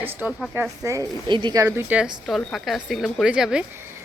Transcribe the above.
Stall ফাঁকা আছে, এইদিকে আরো দুইটা স্টল ফাঁকা আছে, এগুলো ভরে যাবে।